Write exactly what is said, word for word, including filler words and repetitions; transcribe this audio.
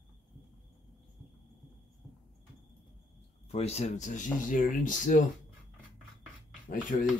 forty-seven, so she's zeroed in still. Make sure everything's